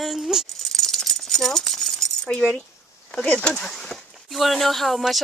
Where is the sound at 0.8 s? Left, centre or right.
Centre.